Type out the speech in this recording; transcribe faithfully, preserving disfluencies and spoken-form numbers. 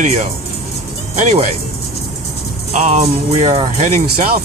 Video. Anyway, um, we are heading south.